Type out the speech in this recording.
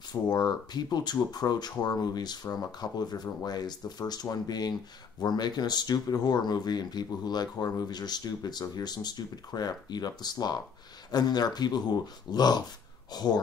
For people to approach horror movies from a couple of different ways. The first one being, we're making a stupid horror movie and people who like horror movies are stupid, so here's some stupid crap, eat up the slop. And then there are people who love horror.